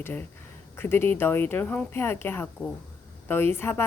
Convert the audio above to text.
그들이 너희를 황폐하게 하고 너희 사방.